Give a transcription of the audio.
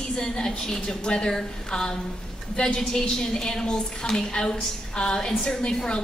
Season, a change of weather, vegetation, animals coming out, and certainly for a